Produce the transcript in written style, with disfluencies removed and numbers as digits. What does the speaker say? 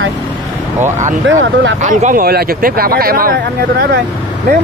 Ủa anh, nếu mà tôi làm anh có người là trực tiếp ra bắt em không? Anh nghe tôi nói đây. Nếu.